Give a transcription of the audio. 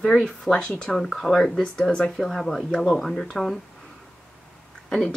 Very fleshy tone color. This does, I feel, have a yellow undertone. And it